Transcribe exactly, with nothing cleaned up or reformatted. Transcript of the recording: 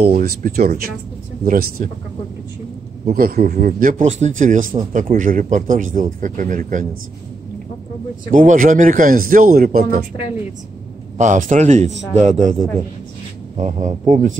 Из пятерочки. Здравствуйте. Здрасте. По какой причине? Ну как вы, вы- мне просто интересно такой же репортаж сделать, как американец. Ну, попробуйте. Ну, у вас же американец сделал Он репортаж? Австралиец. А, австралиец. Да, да, да, да. Австралиец. Ага. Помните,